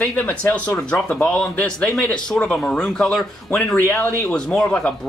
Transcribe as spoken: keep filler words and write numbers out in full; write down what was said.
Think that Mattel sort of dropped the ball on this. They made it sort of a maroon color, when in reality it was more of like a